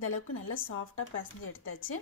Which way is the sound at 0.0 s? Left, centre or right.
Left.